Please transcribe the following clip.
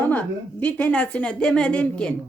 Ama bir tanesine demedim ki.